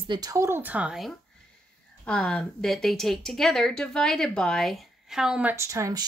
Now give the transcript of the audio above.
The total time that they take together divided by how much time